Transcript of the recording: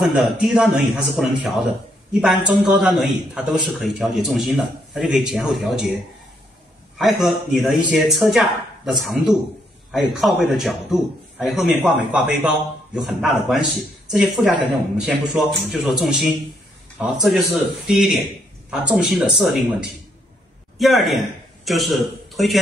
分的低端轮椅它是不能调的，一般中高端轮椅它都是可以调节重心的，它就可以前后调节，还和你的一些车架的长度，还有靠背的角度，还有后面挂没挂背包有很大的关系。这些附加条件我们先不说，我们就说重心。好，这就是第一点，它重心的设定问题。第二点就是推圈。